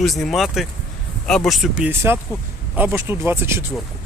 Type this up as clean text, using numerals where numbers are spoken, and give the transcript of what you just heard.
Знімати або ж цю 50-ку, або ж ту 24-ку.